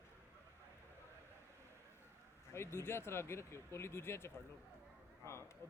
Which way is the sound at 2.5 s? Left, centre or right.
Left.